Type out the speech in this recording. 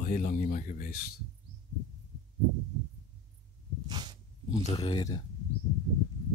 Heel lang niet meer geweest. Om de reden.